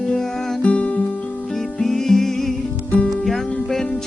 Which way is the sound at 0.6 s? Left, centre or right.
Left.